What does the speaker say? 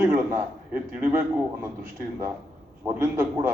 ಗಳನ್ನ ಎತ್ತಿಡಿಬೇಕು ಅನ್ನೋ ದೃಷ್ಟಿಯಿಂದ ಮೊದಲಿಂದ ಕೂಡ.